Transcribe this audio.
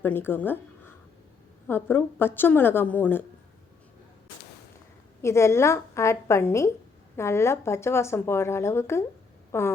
பண்ணிக்கோங்க. அப்புறம் பச்சை மிளகா 3. இதெல்லாம் ஆட் பண்ணி நல்லா பச்சை வாசம் போகிற அளவுக்கு.